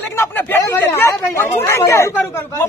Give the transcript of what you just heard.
लेकिन अपने बेटी के लिए वो चुनेंगे। वो।